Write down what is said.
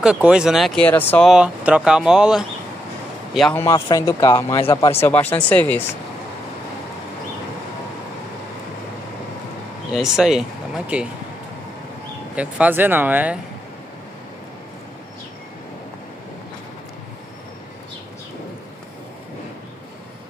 Pouca coisa, né? Que era só trocar a mola e arrumar a frente do carro, mas apareceu bastante serviço. E é isso aí, tamo aqui. Não tem o que fazer não, é.